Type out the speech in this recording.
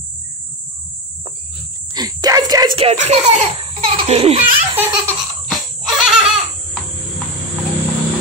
Catch, catch, catch, catch.